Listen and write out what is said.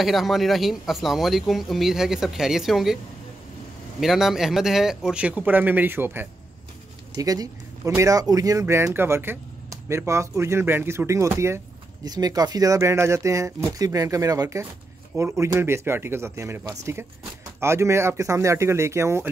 बिस्मिल्लाहिर्रहमानिर्रहीम। अस्सलाम वालेकुम। उम्मीद है कि सब खैरियत से होंगे। मेरा नाम अहमद है और शेखुपुरा में मेरी शॉप है, ठीक है जी। और मेरा ओरिजिनल ब्रांड का वर्क है। मेरे पास ओरिजिनल ब्रांड की शूटिंग होती है जिसमें काफ़ी ज़्यादा ब्रांड आ जाते हैं। मुख्तलिफ ब्रांड का मेरा वर्क है और ओरिजिनल बेस पे आर्टिकल्स आते हैं मेरे पास, ठीक है। आज जो मैं आपके सामने आर्टिकल लेके आऊँ।